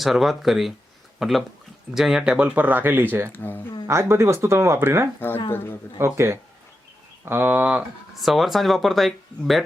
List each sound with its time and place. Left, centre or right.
0.0 s speech: centre; by 3.2 s right
3.3 s speech: left
3.8 s speech: right
5.5 s speech: left
6.1 s speech: right; by 7.9 s centre
8.2 s speech: centre